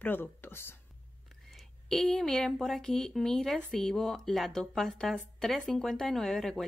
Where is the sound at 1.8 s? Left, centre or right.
Centre.